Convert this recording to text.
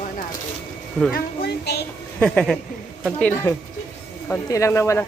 Ang kunti. Konti lang. Konti lang naman ang